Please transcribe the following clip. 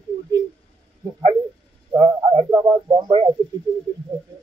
होती, जो खाली हैदराबाद, बॉम्बे ऐसे सिटी में चली सकते।